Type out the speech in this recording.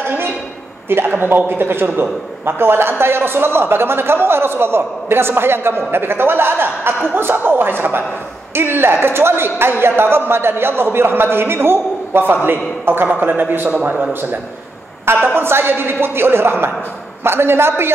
Ini tidak akan membawa kita ke syurga. Maka wala anta ya Rasulullah, bagaimana kamu wahai Rasulullah dengan sembahyang kamu? Nabi kata wala ana, aku pun sama wahai sahabat. Illa, kecuali an yataghammadani Allahu bi rahmatihi minhu wa fadlin, atau kama qala Nabi sallallahu alaihi wasallam. Ataupun saya diliputi oleh rahmat. Maknanya Nabi.